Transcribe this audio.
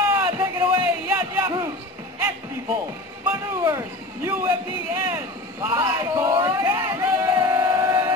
Take it away, Yan Yan Groups, S-People, Maneuvers, UMD, and 5-4 Dancers!